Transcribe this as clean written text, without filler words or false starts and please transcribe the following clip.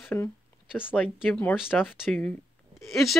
And just like give more stuff to. It's